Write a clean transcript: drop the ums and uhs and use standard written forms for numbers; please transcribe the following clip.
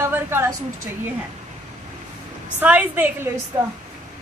Work वाला suit चाहिए है। साइज देख लो इसका।